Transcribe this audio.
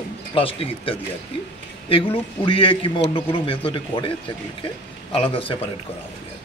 Plastic ইত্যাদি আর কি, এগুলো পুড়িয়ে কিংবা অন্য কোনো মেথডে করে সেগুলিকে আলাদা সেপারেট করা হবে।